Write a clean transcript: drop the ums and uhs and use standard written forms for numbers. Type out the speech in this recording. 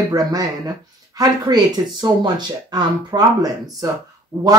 Libra man had created so much problems. Why?